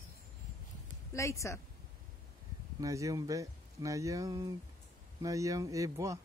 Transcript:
Later. Nayong be nayong nayong e bois.